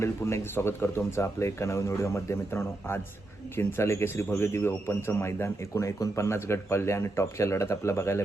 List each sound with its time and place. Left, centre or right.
0.0 s a man's voice: left